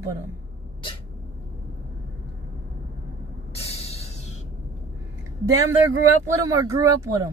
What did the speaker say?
With him. Damn near grew up with him or grew up with him?